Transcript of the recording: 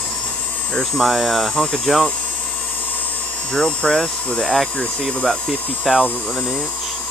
There's my hunk of junk drill press with an accuracy of about 50 thousandths of an inch.